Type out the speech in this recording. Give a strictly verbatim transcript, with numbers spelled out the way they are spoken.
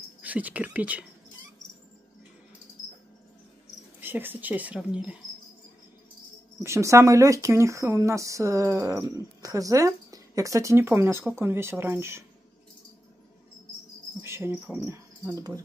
Сыч кирпич. Всех сычей сравнили. В общем, самый легкий у них у нас э, ХЗ. Я, кстати, не помню, сколько он весил раньше. Вообще не помню. Надо будет.